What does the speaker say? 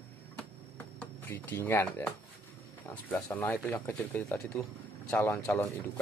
Breedingan ya. Yang sebelah sana itu yang kecil-kecil tadi tuh calon-calon indukan.